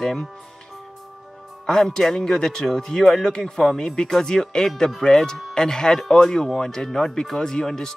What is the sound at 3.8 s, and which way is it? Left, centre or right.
Speech, centre.